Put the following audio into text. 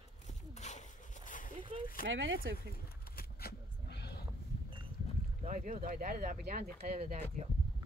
ما بني تبخي. داي بيو داي در در بگن دی قیل در دیو.